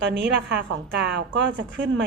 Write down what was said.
ตอนนี้ราคาของกาวก็จะขึ้นมา